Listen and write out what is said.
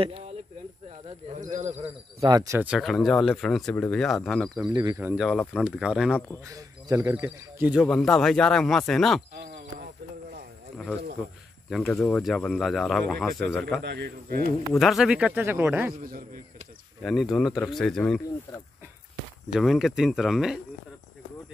अच्छा, खड़ंजा वाले फ्रंट से बड़े भैया आधा नफे मिली भी खड़ंजा वाला फ्रंट दिखा रहे हैं ना आपको चल करके कि जो बंदा भाई जा रहा है वहाँ से है ना, उसको जिनका जो जा बंदा जा रहा है वहाँ से उधर का, उधर से भी कच्चा चक रोड है, यानी दोनों तरफ से जमीन के तीन तरफ में।